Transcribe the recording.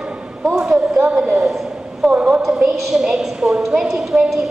Board of Governors for Automation Expo 2020.